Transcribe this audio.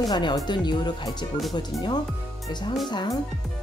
간에 어떤 이유로 갈지 모르거든요. 그래서 항상.